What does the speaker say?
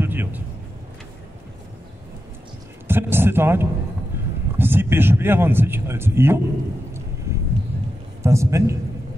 Studiert. Drittes Zitat. Sie beschweren sich, also ihr, dass Menschen.